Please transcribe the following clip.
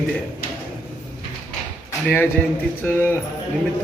आहे आणि या जयंतीचं निमित्त.